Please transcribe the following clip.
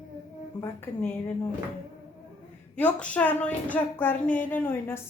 Bakın neyle oynuyor. Yok, şu an oyuncakları neyle oynasın.